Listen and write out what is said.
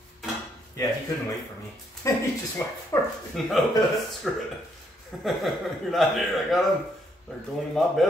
Yeah, he couldn't wait for me. He just went for it. No, screw it. You're not here. I got them. They're going in my belly.